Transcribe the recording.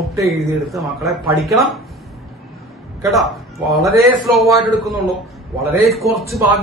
എഴുതിയെടുത്ത് മക്കളെ പഠിക്കണം കേട്ടാ. വളരെ സ്ലോ ആയിട്ട് എടുക്കുന്നുള്ളൂ, വളരെ കുറച്ച് ഭാഗം.